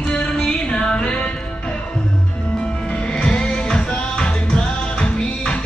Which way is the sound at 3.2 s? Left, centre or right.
Left.